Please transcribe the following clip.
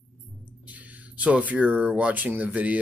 So if you're watching the video